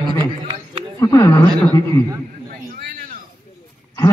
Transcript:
में।